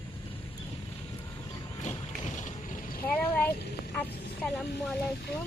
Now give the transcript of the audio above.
Hello guys, আসসালামু আলাইকুম।